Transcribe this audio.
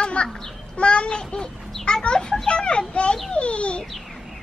Mommy, I go to get my baby.